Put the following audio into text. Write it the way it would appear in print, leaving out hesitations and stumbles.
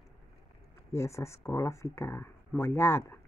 E essas colas ficam molhadas.